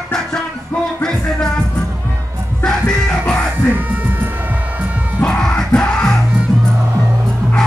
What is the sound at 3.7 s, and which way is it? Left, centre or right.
Music, right.